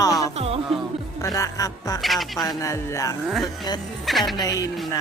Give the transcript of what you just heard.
Para kapa-kapa na lang. Kasi sanay na.